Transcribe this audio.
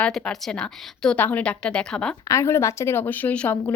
দাঁড়াতে পারছে না, তো তাহলে ডাক্তার দেখাবা। আর হলো বাচ্চাদের অবশ্যই সবগুলো।